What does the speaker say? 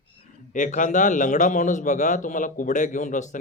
एखादा लंगडा माणूस बघा, तुम्हाला कुबड्या घेऊन रस्त्याने.